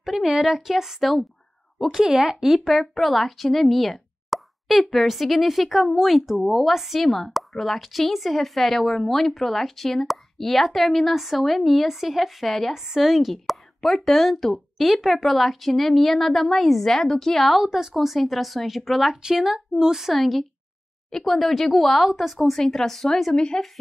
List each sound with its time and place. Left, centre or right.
0.0 s a woman's voice: centre
2.7 s speech: centre
12.7 s speech: centre
17.5 s a woman's voice: centre
22.6 s speech: centre
23.3 s speech: left